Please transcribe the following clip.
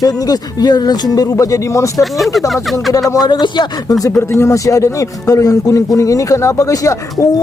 Lihat nih guys, ya langsung berubah jadi monster nih. Kita masukkan ke dalam wadah guys ya. Dan sepertinya masih ada nih. Kalau yang kuning-kuning ini kenapa guys ya?